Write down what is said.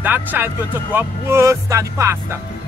That child's going to grow up worse than the pastor.